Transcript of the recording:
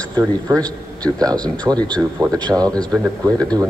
31st, 2022 for the child has been upgraded to an